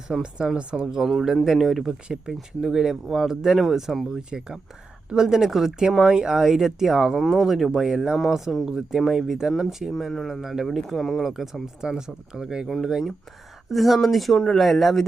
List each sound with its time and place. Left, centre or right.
0.1 s speech: centre
9.9 s speech: centre